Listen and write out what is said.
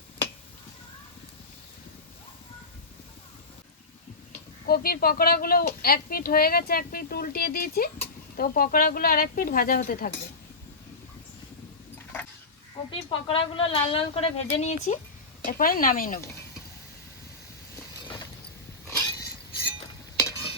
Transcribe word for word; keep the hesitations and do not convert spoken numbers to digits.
কপির পকোড়াগুলো এক পিঠ হয়ে গেছে, এক পিঠ উল্টিয়ে দিয়েছি। তো পকোড়াগুলো আর এক পিঠ ভাজা হতে থাকবে। কপির পকোড়াগুলো লাল লাল করে ভেজে নিয়েছি, এরপরে নামিয়ে নেব।